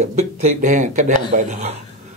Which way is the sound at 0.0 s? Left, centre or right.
Right.